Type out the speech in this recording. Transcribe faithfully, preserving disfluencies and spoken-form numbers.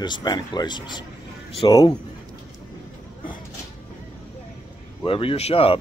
Hispanic places. So, wherever you shop,